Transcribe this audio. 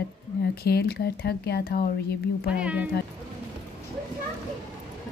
खेल कर थक गया था और ये भी ऊपर आ गया था।